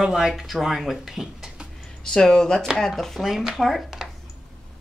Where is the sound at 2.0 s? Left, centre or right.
Centre.